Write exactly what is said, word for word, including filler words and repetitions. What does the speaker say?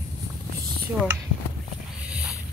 Все.